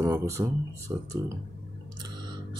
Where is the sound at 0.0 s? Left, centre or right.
Centre.